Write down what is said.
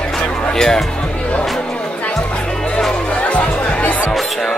Yeah. Our channel.